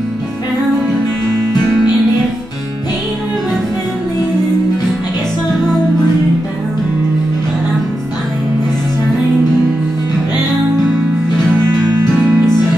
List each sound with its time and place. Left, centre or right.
12.2 s music: right